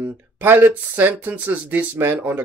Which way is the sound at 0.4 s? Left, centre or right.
Right.